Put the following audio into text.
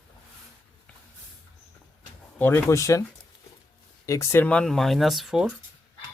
পরের কোশ্চেন, এক্সের মান -4।